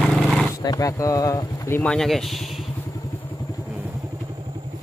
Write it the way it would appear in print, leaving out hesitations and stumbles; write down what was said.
Step ke limanya guys.